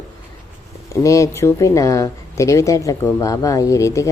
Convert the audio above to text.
నే చూపిన తెలివితేటలకు బాబా ఈ రీతిగా.